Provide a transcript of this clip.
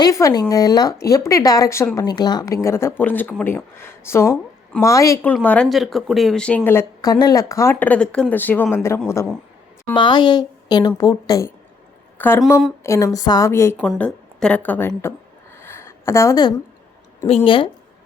லைஃப்பை நீங்கள் எல்லாம் எப்படி டைரக்ஷன் பண்ணிக்கலாம் அப்படிங்கிறத புரிஞ்சுக்க முடியும். ஸோ மாயைக்குள் மறைஞ்சிருக்கக்கூடிய விஷயங்களை கண்ணில் காட்டுறதுக்கு இந்த சிவமந்திரம் உதவும். மாயை எனும் பூட்டை கர்மம் எனும் சாவியை கொண்டு திறக்க வேண்டும். அதாவது நீங்கள்